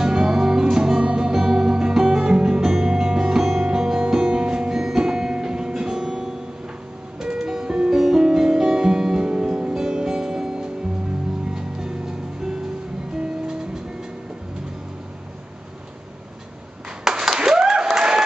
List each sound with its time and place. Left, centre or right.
0.0 s music: centre
9.3 s music: right
17.0 s a sound: centre
17.8 s applause: centre